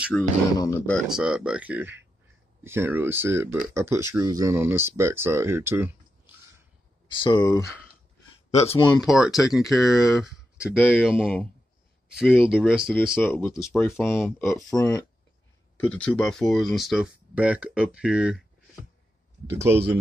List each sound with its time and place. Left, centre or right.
0.1 s speech: centre
0.6 s speech: centre
7.1 s speech: centre
9.0 s speech: centre
13.2 s speech: centre
19.5 s speech: centre